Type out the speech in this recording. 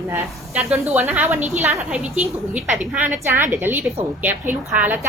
นะจัดด่วนๆนะคะ วันนี้ที่ร้านผัดไทยฟิชชิ่งสุขุมวิท 85 นะจ๊ะ เดี๋ยวจะรีบไปส่งแก๊ปให้ลูกค้าแล้วจ้า